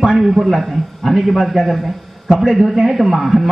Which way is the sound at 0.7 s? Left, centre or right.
Centre.